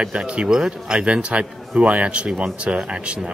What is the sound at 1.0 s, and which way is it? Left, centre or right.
Speech, right.